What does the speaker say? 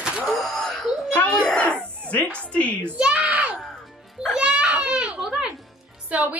How is this 60s? Yay! Yay! Okay, hold on. So we